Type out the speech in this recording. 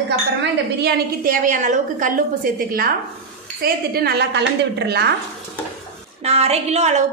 அதுக்கப்புறமா இந்த பிரியாணிக்கு தேவையான அளவுக்கு கல்லுப்பு சேர்த்துக்கலாம். சேர்த்துட்டு நல்லா கலந்து விட்டுறலாம். நான் 1/2 கிலோ அளவுக்கு.